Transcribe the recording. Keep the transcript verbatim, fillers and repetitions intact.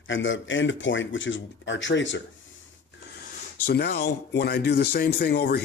and the end point, which is our tracer. So now when I do the same thing over